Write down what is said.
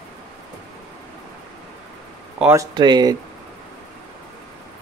Ostrich.